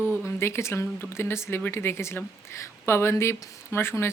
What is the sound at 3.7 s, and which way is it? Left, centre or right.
Speech, left.